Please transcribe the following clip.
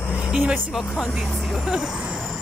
I imat ćemo kondiciju.